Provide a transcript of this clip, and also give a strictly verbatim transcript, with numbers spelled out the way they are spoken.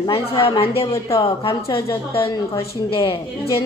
만세와 만대부터 감춰졌던 것인데 이제는.